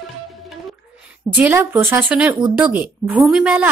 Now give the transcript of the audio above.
জেলা প্রশাসনের উদ্যোগে ভূমি মেলা।